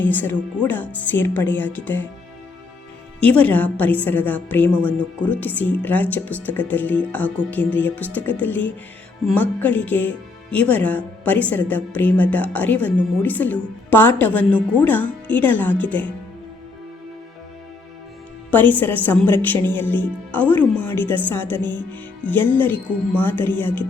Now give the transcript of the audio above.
ಹೆಸರು ಕೂಡ ಸೇರ್ಪಡೆಯಾಗಿದೆ. ಇವರ ಪರಿಸರದ ಪ್ರೇಮವನ್ನು ಗುರುತಿಸಿ ರಾಜ್ಯ ಪುಸ್ತಕದಲ್ಲಿ ಹಾಗೂ ಕೇಂದ್ರೀಯ ಪುಸ್ತಕದಲ್ಲಿ ಮಕ್ಕಳಿಗೆ ಇವರ ಪರಿಸರದ ಪ್ರೇಮದ ಅರಿವನ್ನು ಮೂಡಿಸಲು ಪಾಠವನ್ನು ಕೂಡ ಇಡಲಾಗಿದೆ. ಪರಿಸರ ಸಂರಕ್ಷಣೆಯಲ್ಲಿ ಅವರು ಮಾಡಿದ ಸಾಧನೆ ಎಲ್ಲರಿಗೂ ಮಾದರಿಯಾಗಿದೆ.